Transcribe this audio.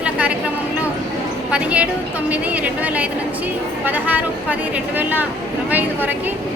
కార్యక్రమంలో 17/9/2005 నుంచి 16/10/2025 వరకు.